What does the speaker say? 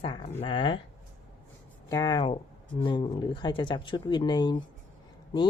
3 นะ 9 1 หรือใครจะจับชุดวินใน นี้